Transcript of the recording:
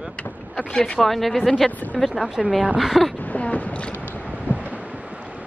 Okay, Freunde, wir sind jetzt mitten auf dem Meer. Ja.